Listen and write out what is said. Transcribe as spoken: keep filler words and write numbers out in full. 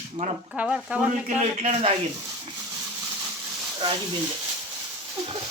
మన cover cover. పూర్వీకులు ఇట్లానే తాగిర్రు రాగి బిందె.